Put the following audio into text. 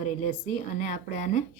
કરી લેશી અને આપણે આને.